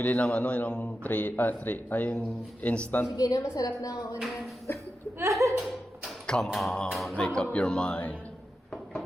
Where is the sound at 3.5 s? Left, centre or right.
Left.